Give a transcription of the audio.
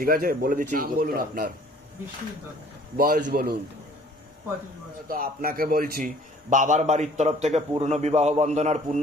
ঠিক আছে, বলে দিচ্ছি। বলুন আপনার বিশ্বজিৎ দত্ত। বয়স বলুন। 35 বছর। তো আপনাকে বলছি, বাবার বাড়ির তরফ থেকে পূর্ণ বিবাহ বন্ধনার পূর্ণ।